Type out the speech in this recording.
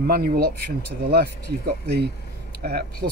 Manual option to the left, you've got the plus.